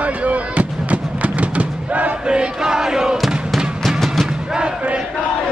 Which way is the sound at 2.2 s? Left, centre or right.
Right.